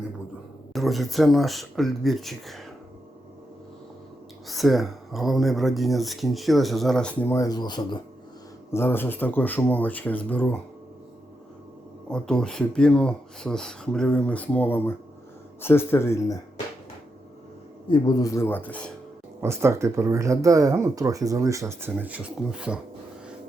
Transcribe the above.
Не буду. Друзі, це наш альтбірчик. Все, головне бродіння скінчилося, зараз знімаю з осаду. Зараз ось такою шумовочкою зберу оту всю піну з хмельовими смолами. Все стерильне. І буду зливатися. Ось так тепер виглядає. Ну, трохи залишилось, це не чесно. Ну, все.